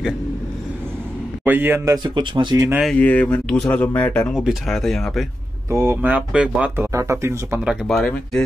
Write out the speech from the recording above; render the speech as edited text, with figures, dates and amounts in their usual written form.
भाई ये अंदर से कुछ मशीन है, ये मैंने दूसरा जो मैट है ना वो बिछाया था यहाँ पे। तो मैं आपको एक बात बता टाटा 315 के बारे में।